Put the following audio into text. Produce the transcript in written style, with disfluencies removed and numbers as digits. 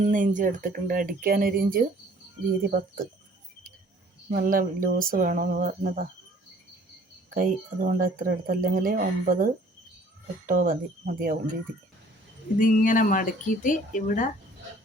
1 inch എടുത്തിട്ടുണ്ട്. അടിക്കാനൊരു inch, വീതി 10. നല്ല ലൂസ് വേണമെന്ന് പറഞ്ഞതാ കൈ, അതുകൊണ്ട് എത്ര എടുത്തല്ലെങ്കിൽ 9 8 മതിയാവും വീതി. ഇതിങ്ങനെ മടക്കിയിട്ട് ഇവിടെ.